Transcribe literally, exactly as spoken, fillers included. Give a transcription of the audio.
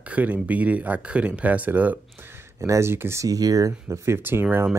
Couldn't beat it. I couldn't pass it up. And as you can see here, the fifteen round